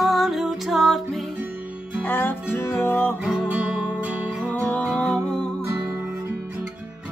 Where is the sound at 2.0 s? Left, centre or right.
Left.